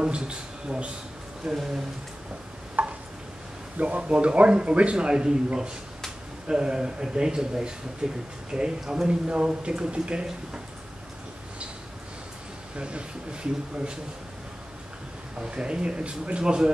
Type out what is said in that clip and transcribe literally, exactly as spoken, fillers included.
Wanted was, uh, the, well, the original idea was uh, a database for Tcl T K. How many know Tcl T K? Uh, a, a few persons. Okay, it, it was a